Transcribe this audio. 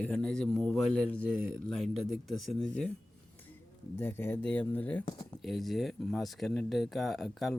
এখানে এই যে মোবাইলের যে লাইনটা দেখতেছেন, এই যে দেখায় দেই আপনারে, এই যে মাঝখানে কালো।